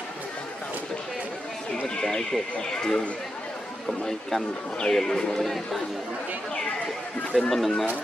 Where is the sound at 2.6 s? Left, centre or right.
Centre.